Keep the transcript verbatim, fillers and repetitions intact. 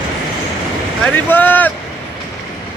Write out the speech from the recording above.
Arifat.